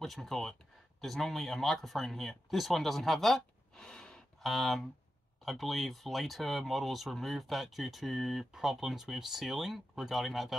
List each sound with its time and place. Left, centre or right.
0.0 s speech: centre
4.4 s speech: centre